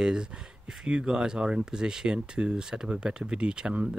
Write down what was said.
Is if you guys are in position to set up a better video channel.